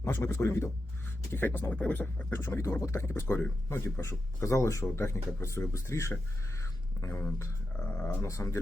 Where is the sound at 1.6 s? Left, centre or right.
Centre.